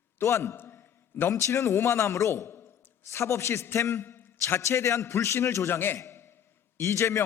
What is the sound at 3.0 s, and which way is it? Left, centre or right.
A man's voice, left.